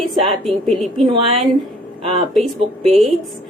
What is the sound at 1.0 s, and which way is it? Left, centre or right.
Speech, right.